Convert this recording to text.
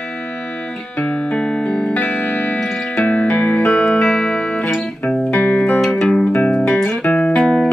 (no speech)